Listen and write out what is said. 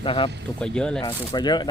นะครับ ถูกกว่าเยอะเลย ถูกกว่าเยอะ